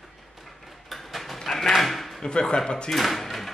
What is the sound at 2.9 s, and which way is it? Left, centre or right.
Speech, centre.